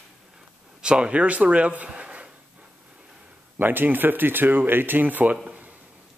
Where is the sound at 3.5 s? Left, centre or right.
Right.